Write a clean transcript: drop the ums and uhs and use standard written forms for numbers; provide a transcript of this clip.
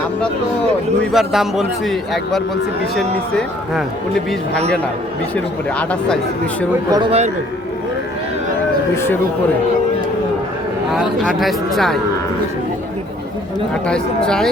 আমরা তো দুইবার দাম বলছি, একবার বলছি 20-এর নিচে, হ্যাঁ। উনি 20 ভাঙে না, 20-এর উপরে 28 চাইছি। 20-এর উপরে। বড় ভাইয়ের গরু। 20-এর উপরে আর 28 চাই, 28 চাই।